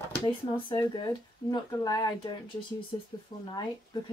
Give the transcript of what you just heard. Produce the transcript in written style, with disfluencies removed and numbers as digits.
They smell so good. I'm not gonna lie, I don't just use this before night because